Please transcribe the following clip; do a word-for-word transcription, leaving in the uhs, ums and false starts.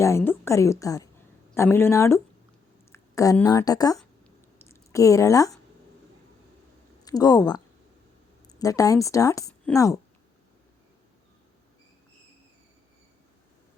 ಎಂದು ಕರೆಯುತ್ತಾರೆ? Tamil Nadu, Karnataka, Kerala, Goa. The time starts now.